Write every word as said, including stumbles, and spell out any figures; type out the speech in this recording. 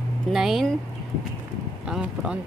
nine ang front.